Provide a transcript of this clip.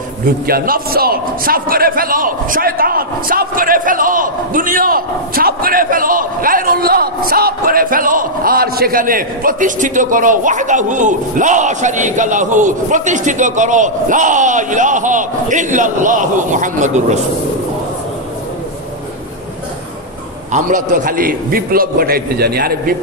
ঢুকিয়া নফস সাফ করে ফেলো, শয়তান সাফ করে ফেলো, দুনিয়া সাফ করে ফেলো, গায়রুল্লাহ সাফ করে ফেলো, আর সেখানে প্রতিষ্ঠিত করো ওয়াহদাহু লা শারীকা লাহু, প্রতিষ্ঠিত করো লা ইলাহা ইল্লাল্লাহু মুহাম্মাদুর রাসূলুল্লাহ। আমরা তো খালি বিপ্লব ঘটাইতে জানি, আরে।